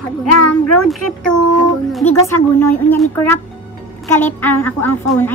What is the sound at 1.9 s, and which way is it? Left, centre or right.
A woman's voice, centre.